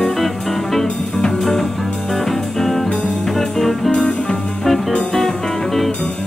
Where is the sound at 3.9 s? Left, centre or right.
Centre.